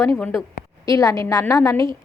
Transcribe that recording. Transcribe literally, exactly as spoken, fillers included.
ఉండు. ఇలా నిన్నన్నానని.